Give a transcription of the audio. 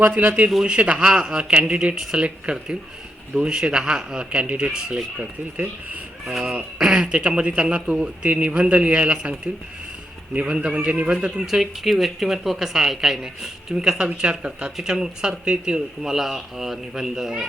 सुरुवातीला ते 210 candidate select करतील. 210 कॅन्डिडेट सिलेक्ट करतील ते. त्याच्यामध्ये त्यांना ते निबंध लिहायला सांगतील. निबंध म्हणजे निबंध तुमचं एक की व्यक्तिमत्व कसं आहे, काय नाही, तुम्ही कसा विचार करता, त्याच्यानुसार ते ते तुम्हाला निबंध.